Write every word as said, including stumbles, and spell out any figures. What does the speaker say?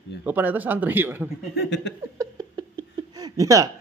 Ya. Oh, pan eta santri. Ya.